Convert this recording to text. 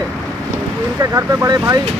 इनके घर पे बड़े भाई।